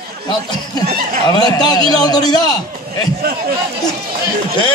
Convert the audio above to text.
¿Dónde está aquí la autoridad?